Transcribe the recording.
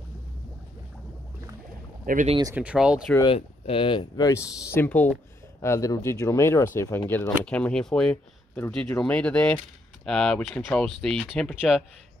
Everything is controlled through a very simple little digital meter. I'll see if I can get it on the camera here for you. Little digital meter there, which controls the temperature,